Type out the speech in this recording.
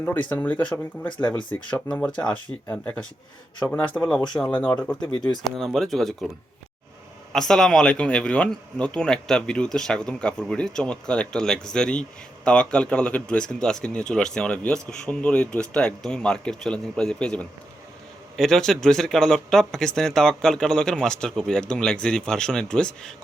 Road, Eastern Mallika shopping complex, level 6, shop number হচ্ছে 80 and 81। শপে না আসতে পারলে অবশ্যই অনলাইনে অর্ডার করতে ভিডিও স্ক্রিনের নাম্বারে যোগাযোগ করুন। আসসালামু আলাইকুম এভরিওয়ান, নতুন একটা ভিডিওতে স্বাগতম। কাপড় বিডির চমৎকার একটা লাক্সারি তাওয়াক্কাল ক্যাটালগের ড্রেস কিন্তু আজকে নিয়ে চলে আসছি আমরা ভিউয়ার্স। খুব সুন্দর এই ড্রেসটা একদমই মার্কেট চ্যালেঞ্জিং প্রাইসে পেয়ে যাবেন। এটা হচ্ছে ড্রেসের ক্যাটালগটা, পাকিস্তানি তাওয়াক্কাল ক্যাটালগের মাস্টার কপি, একদম লাক্সারি ভার্সনের ড্রেস।